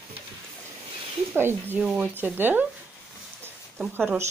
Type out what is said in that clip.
И пойдете, да? Там хороший.